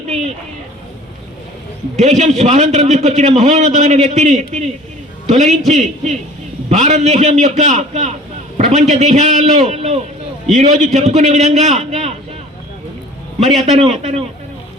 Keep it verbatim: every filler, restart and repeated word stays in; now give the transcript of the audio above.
దేశం స్వాతంత్రం తీసుకొచ్చిన మహోన్నతమైన వ్యక్తిని తొలగించి భారతదేశం యొక్క ప్రపంచ దేశాలలో ఈరోజు చెప్పుకునే విధంగా మరి అతను.